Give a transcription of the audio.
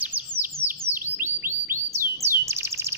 (no speech)